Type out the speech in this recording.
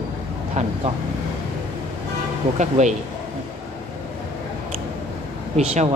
Thành công của các vị. Vì sao?